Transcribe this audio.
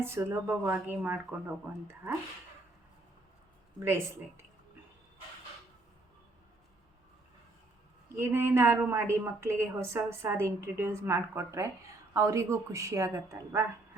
ಸುಲಭವಾಗಿ ಮಾಡ್ಕೊಂಡು ಹೋಗುವಂತಹ ಬ್ರೇಸ್ಲೆಟ್. ಏನೇನಾದ್ರು ಮಾಡಿ ಮಕ್ಕಳಿಗೆ ಹೊಸ ಹೊಸದು ಇಂಟ್ರಡ್ಯೂಸ್ ಮಾಡಿಕೊಟ್ರೆ ಅವರಿಗೂ ಖುಷಿಯಾಗತ್ತಲ್ವ?